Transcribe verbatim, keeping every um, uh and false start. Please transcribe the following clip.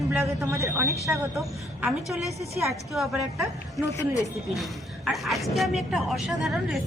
ব্লগে তোমাদের অনেক স্বাগত। আমি চলে এসেছি আজকেও আবার একটা নতুন রেসিপি নিয়ে। আর আজকে আমি একটা অসাধারণ রেসিপি।